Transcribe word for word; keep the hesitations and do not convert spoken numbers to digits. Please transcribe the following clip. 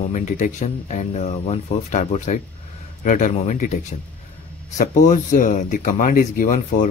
Moment detection and uh, one for starboard side rudder moment detection. Suppose uh, the command is given for